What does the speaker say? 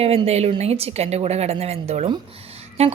എന്തെങ്കിലും ഉണ്ടെങ്കിൽ ചിക്കന്റെ കൂടെ കിടന്ന് വെന്തോളും. ഞാൻ.